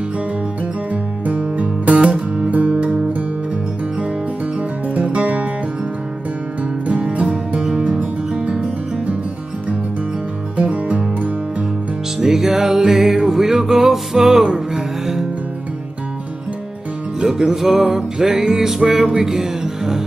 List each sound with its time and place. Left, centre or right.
1.2 s music: right
4.6 s music: right
6.9 s music: right
10.6 s music: right
12.2 s music: centre
14.4 s music: right
17.2 s music: centre